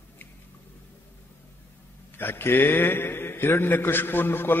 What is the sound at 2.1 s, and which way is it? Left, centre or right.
A man's voice, left.